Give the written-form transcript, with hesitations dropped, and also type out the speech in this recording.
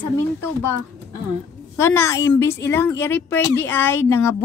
Saminto ba? Kana imbis ilang i-repair di ay.